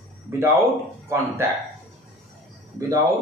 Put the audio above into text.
Without contact.